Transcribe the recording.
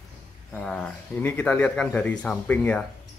Nah, ini kita lihatkan dari samping ya.